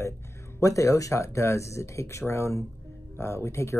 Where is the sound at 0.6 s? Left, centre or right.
Left.